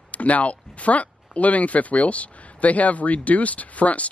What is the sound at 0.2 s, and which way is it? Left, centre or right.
Speech, left.